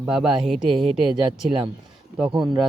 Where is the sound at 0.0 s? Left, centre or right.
Centre.